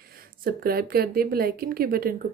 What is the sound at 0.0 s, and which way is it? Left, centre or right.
Speech, right.